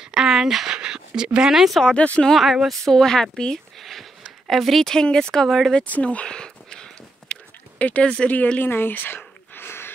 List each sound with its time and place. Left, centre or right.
0.0 s speech: centre
2.0 s speech: left
2.3 s a woman's voice: centre
2.9 s speech: centre
3.8 s a sound: centre
4.5 s a woman's voice: centre
4.8 s speech: centre
5.9 s a sound: left
7.8 s speech: left
8.5 s a sound: left